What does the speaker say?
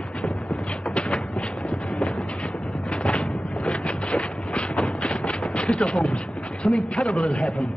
Mr. Holmes, something terrible has happened.